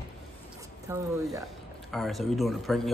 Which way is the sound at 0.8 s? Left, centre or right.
Centre.